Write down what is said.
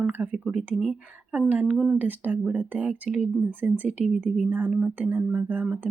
Coffee ಕುಡಿತೀನಿ. ಆಗ ನನಗೂ ಡಸ್ಟ್ ಆಗಿಬಿಡುತ್ತೆ. ಆ್ಯಕ್ಚುಲಿ ಸೆನ್ಸಿಟಿವ್ ಇದ್ದೀವಿ ನಾನು ಮತ್ತು ನನ್ನ ಮಗ ಮತ್ತು.